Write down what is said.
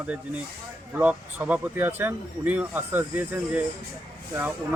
আমাদের যিনি ব্লক সভাপতি আছেন উনিও আশ্বাস দিয়েছেন যে।